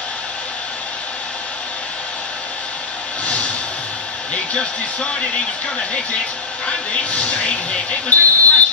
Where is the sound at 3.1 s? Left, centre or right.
Left.